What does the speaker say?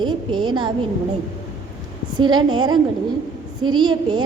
பேனாவின் முனை. சில நேரங்களில் சிறிய.